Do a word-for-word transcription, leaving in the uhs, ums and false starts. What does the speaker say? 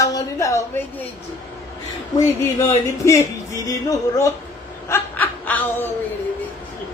Wọn nínú àwọn méjèèjì, Muyideen náà ní P H D nínú rọ àwọn wèrè méjì.